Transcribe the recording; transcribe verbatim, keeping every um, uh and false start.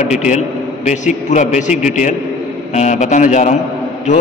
Detail basic पूरा basic detail बताने जा रहा हूँ। जो।